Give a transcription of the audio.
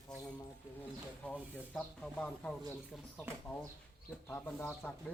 ทองมา เกี่ยวเงินเกี่ยวทองเกี่ยวทรัพย์เข้าบ้านเข้าเรือนเข้ากระเป๋า ยศถาบรรดาศักดิ์เด้อ